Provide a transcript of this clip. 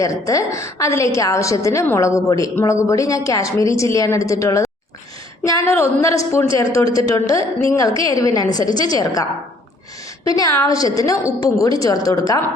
ചേർത്ത് അതിലേക്ക് ആവശ്യത്തിന് മുളക് പൊടി ഞാൻ കാശ്മീരി ചില്ലിയാണ് എടുത്തിട്ടുള്ളത്. ഞാനൊരു 1.5 സ്പൂൺ ചേർത്ത് കൊടുത്തിട്ടുണ്ട്. നിങ്ങൾക്ക് എരിവിനനുസരിച്ച് ചേർക്കാം. പിന്നെ ആവശ്യത്തിന് ഉപ്പും കൂടി ചേർത്ത് കൊടുക്കാം.